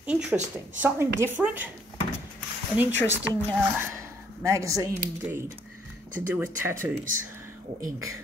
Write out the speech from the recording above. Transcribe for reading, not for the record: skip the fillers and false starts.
Interesting. Something different. An interesting magazine indeed to do with tattoos or ink.